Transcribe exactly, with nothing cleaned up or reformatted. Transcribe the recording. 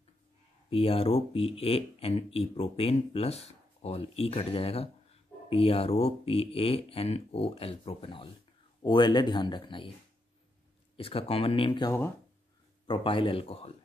P R O P A N E propane plus ol, E cut जाएगा, P R O P A N O L propanol, O L है ध्यान रखना ये। इसका common name क्या होगा? Propyl alcohol.